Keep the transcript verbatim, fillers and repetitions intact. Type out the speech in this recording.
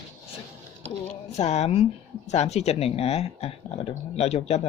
สามสามสี่เจ็ดหนึ่งนะ อ่ะเรามาดู เรายกยอด